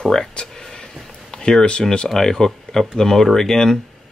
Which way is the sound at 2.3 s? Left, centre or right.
Centre.